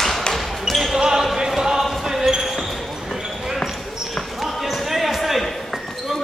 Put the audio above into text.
Vi byter här, spelning. Marcus, reja sig!